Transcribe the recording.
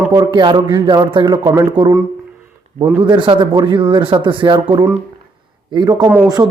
সম্পর্কে আরও কিছু জানার থাকলে কমেন্ট করুন, বন্ধুদের সাথে পরিচিতদের সাথে শেয়ার করুন। এই রকম ঔষধ।